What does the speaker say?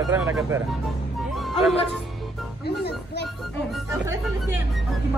Tráeme la cartera. Vámonos, pues. Ofrécele 100.